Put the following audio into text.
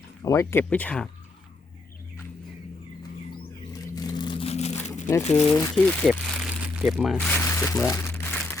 เอาไว้เก็บไว้ฉาบ นี่คือที่เก็บมาแล้ว